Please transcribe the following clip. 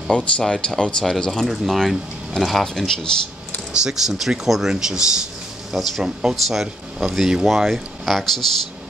Outside to outside is 109.5 inches. 6 3/4 inches. That's from outside of the Y axis.